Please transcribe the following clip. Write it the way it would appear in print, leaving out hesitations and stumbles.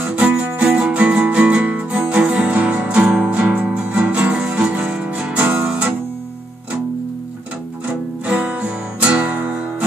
(no speech)